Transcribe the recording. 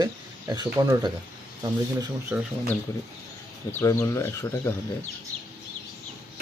115 টাকা। তো আমরা এখানে সমস্যাটার সমাধান করি। ক্রয় মূল্য 100 টাকা হলে।